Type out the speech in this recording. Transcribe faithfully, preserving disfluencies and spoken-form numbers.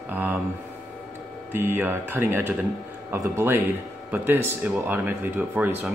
um, the uh, cutting edge of the, of the blade, but this, it will automatically do it for you. So I'm